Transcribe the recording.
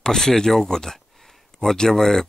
Последнего года. Вот где мы.